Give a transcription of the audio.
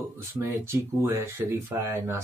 उसमें चीकू है, शरीफा है,